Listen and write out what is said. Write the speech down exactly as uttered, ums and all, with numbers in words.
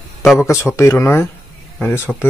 Tabuk khe sotui ronai, naidi sotui.